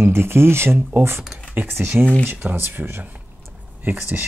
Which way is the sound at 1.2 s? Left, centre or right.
Centre.